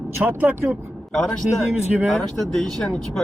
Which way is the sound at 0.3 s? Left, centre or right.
Right.